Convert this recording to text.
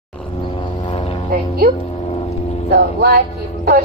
Thank you. So left, keep pushing.